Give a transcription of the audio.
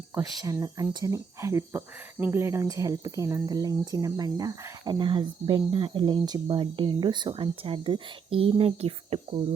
Question ಅಂಚನೆ help, ನಿಗ್ಲೆಡ ಒಂಜಿ help ಕೇನೊಂದುಲ್ಲೆ. ಇಂಚಿನ ಪಂಡ ಎನ್ನ ಹಸ್ಬೆಂಡ್ನ ಎಲ್ಲೆ ಒಂಜಿ ಬರ್ಡೇ ಉಂಡು. ಸೊ ಅಂಚಾದ್ ಈನ ಗಿಫ್ಟ್ ಕೊರು.